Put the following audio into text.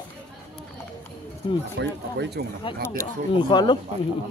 Kho lo.